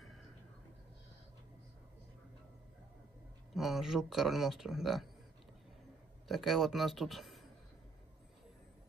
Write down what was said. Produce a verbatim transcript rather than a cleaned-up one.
О, жук, король монстров, да. Такая вот у нас тут.